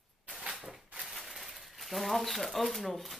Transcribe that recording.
Dan hadden ze ook nog